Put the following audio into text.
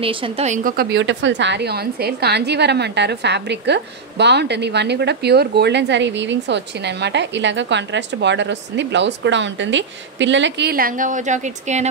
కాంబినేషన్తో ఇంకొక beautiful sari on sale. Kanjeevaram అంటారు, ఫ్యాబ్రిక్ బాగుంటుంది. ఇవన్నీ కూడా ప్యూర్ గోల్డెన్ శారీ వీవింగ్స్ వచ్చింది అనమాట. ఇలాగ కాంట్రాస్ట్ బార్డర్ వస్తుంది, బ్లౌజ్ కూడా ఉంటుంది. పిల్లలకి లంగా జాకెట్స్కి అయినా.